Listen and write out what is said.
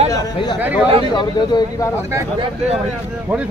भैया और दे दो एक ही बार। थोड़ी।